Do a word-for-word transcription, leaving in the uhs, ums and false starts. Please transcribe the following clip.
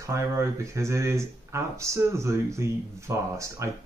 Cairo because it is absolutely vast. I